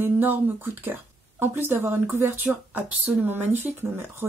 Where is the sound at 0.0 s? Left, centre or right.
Right.